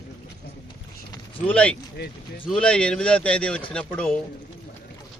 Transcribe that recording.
July 8వ తేదీ వచ్చినప్పుడు.